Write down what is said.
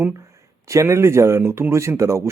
চ্যানেলে যারা নতুন রয়েছেন তারা অবশ্যই।